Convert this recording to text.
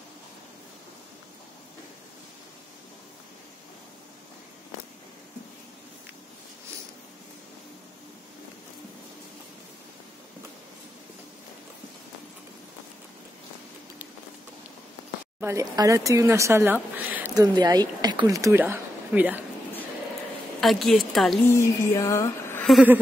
Vale, ahora estoy en una sala donde hay escultura. Mira, aquí está Livia.